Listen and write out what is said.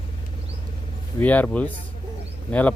VR bulls. నేల.